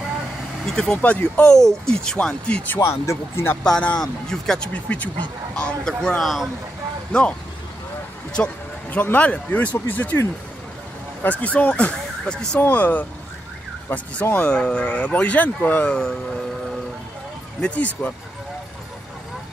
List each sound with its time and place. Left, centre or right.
0.7 s speech: centre
1.0 s speech: centre
2.7 s speech: left
3.6 s speech: centre
4.7 s speech: centre
7.1 s speech: centre
8.4 s speech: left
11.2 s speech: centre
12.5 s speech: left
17.6 s speech: centre